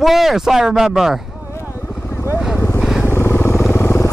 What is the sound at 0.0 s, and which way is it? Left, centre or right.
Speech, centre.